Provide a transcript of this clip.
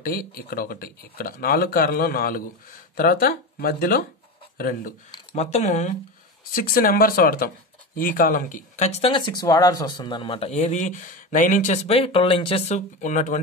ఇక్కడ ఒకటి, ఇక్కడ 4 కాలంలో 4, తర్వాత మధ్యలో 2, మొత్తము 6 నెంబర్స్ వాడతాం ఈ కాలంకి. ఖచ్చితంగా 6 వాడాల్సి వస్తుంది అనమాట. ఏది 9 inches by 12 inches ఉన్నటువంటి.